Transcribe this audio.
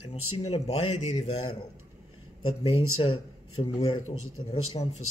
En ons sien hulle baie deur die wêreld wat mense vermoor het. Ons het in Rusland vir